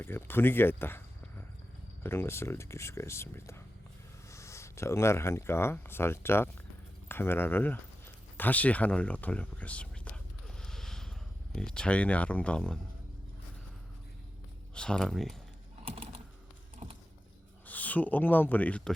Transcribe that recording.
분위기가 있다. 그런 것을 느낄 수가 있습니다. 자, 응아를 하니까 살짝 카메라를 다시 하늘로 돌려보겠습니다. 이 자연의 아름다움은 사람이 수억만 분의 1도.